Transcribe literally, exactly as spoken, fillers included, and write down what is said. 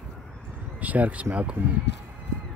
شاركت معكم.